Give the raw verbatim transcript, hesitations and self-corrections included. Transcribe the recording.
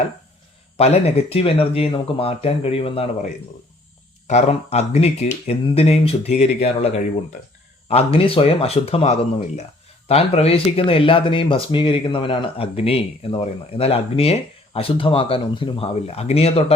പല നെഗറ്റീവ് എനർജിയും നമുക്ക് മാറ്റാൻ കഴിയുമെന്നാണ് പറയുന്നത്. കാരണം അഗ്നിക്ക് എന്തിനേയും ശുദ്ധീകരിക്കാനുള്ള കഴിവുണ്ട്. അഗ്നി സ്വയം അശുദ്ധമാകുന്നുമില്ല. താൻ പ്രവേശിക്കുന്ന എല്ലാത്തിനെയും ഭസ്മീകരിക്കുന്നവനാണ് അഗ്നി എന്ന് പറയുന്നത്. എന്നാൽ അഗ്നിയെ അശുദ്ധമാക്കാൻ ഒന്നിനും ആവില്ല. അഗ്നിയെ തൊട്ടാൽ.